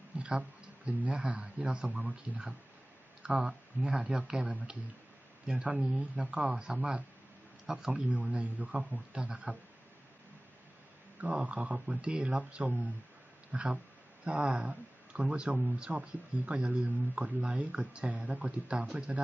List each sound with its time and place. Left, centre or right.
0.2 s a sound: right
1.0 s speech: right
3.2 s speech: centre
4.4 s speech: right
8.1 s speech: right
11.2 s speech: right